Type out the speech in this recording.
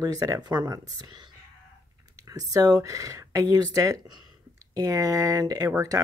Lose it at 4 months. So I used it and it worked out.